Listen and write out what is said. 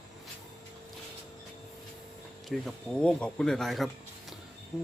โอเคครับผมขอบคุณหลายๆครับ